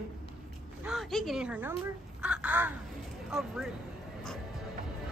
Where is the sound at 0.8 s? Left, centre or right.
Centre.